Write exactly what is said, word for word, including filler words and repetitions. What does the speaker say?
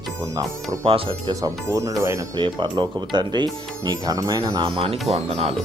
కుందాం. కృపా సత్య సంపూర్ణుడు అయిన ప్రియ పరలోకపు తండ్రి, నీ ఘనమైన నామానికి వందనాలు.